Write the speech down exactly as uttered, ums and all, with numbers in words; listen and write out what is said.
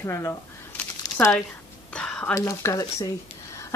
A lot. So I love Galaxy.